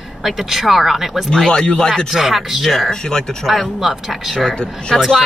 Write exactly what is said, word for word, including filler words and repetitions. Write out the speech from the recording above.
Like the char on it was like you li you like the char texture. Yeah, she liked the char. I love texture. Liked the, That's why.